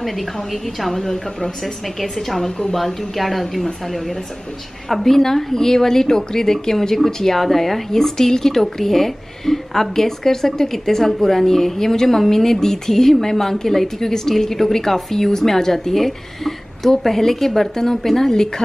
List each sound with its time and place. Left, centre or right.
0.0 s a woman's voice: centre
0.9 s speech: centre
2.0 s a woman's voice: centre
4.8 s speech: centre